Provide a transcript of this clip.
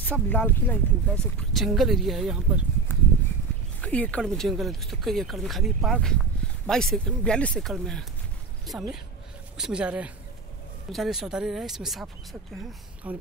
सब लाल किला ही थे, वैसे पूरा जंगल एरिया है यहाँ पर, कई एकड़ में जंगल है दोस्तों, कई एकड़ में। खाली पार्क 22 एकड़ 42 एकड़ में है। सामने उसमें जा रहे हैं, जाने शौचालय है, इसमें साफ हो सकते हैं।